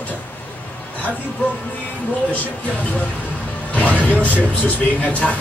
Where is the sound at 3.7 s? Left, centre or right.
Left.